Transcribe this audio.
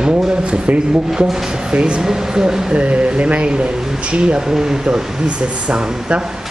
Amore, su Facebook? Su Facebook, l'email è lucia.d60.